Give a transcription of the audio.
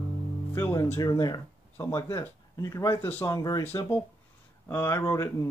Fill-ins here and there, something like this. And you can write this song very simple. I wrote it in